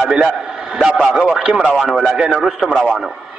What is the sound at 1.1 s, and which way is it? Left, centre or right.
Speech, right.